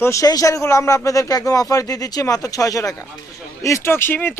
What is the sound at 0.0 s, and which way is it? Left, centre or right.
Speech, left.